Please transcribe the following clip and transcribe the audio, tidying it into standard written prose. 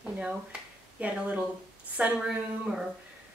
You know, you had a little sunroom or